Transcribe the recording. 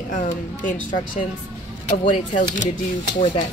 The instructions of what it tells you to do for that.